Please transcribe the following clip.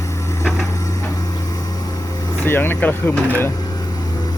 เสียงนี่กระหึ่มเลยนะ